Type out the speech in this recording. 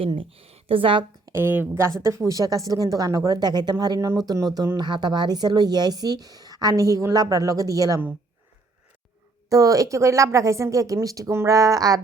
তো যাক, এই গাছেতে পুঁই শাক আছিল, কিন্তু রান্না করে দেখাইতাম হারি না, নতুন নতুন হাতা বাড়িছে লইয়া আইছি, আনি হিগুন লাবড়ার লগে দিয়ে এলাম। তো একে করে লাবড়া খাইছেন কি একে মিষ্টি কুমড়া আর।